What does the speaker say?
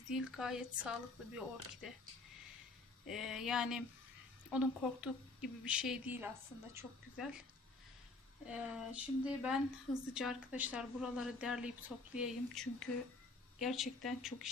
Değil, gayet sağlıklı bir orkide. Yani onun korktuğu gibi bir şey değil aslında, çok güzel. Şimdi ben hızlıca arkadaşlar buraları derleyip toplayayım. Çünkü gerçekten çok